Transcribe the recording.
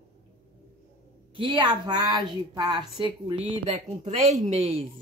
Que a vagem para ser colhida é com 3 meses.